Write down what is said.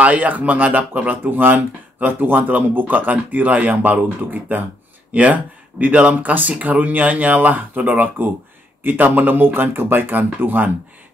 Layak menghadap kepada Tuhan karena Tuhan telah membukakan tirai yang baru untuk kita. Ya, di dalam kasih karunia-Nya lah, saudaraku, kita menemukan kebaikan Tuhan.